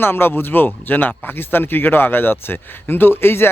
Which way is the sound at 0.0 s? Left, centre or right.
Left.